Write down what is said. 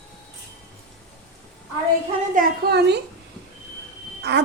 আর এখানে দেখো আমি।